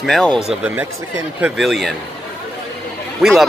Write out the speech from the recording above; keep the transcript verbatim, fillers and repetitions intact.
Smells of the Mexican Pavilion. We love